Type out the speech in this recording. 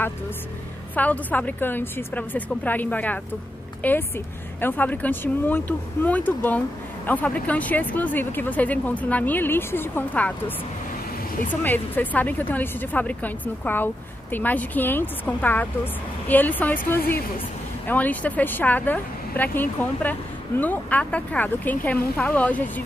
Falo dos fabricantes para vocês comprarem barato. Esse é um fabricante muito, muito bom. É um fabricante exclusivo que vocês encontram na minha lista de contatos. Isso mesmo, vocês sabem que eu tenho uma lista de fabricantes no qual tem mais de 500 contatos e eles são exclusivos. É uma lista fechada para quem compra no atacado, quem quer montar loja de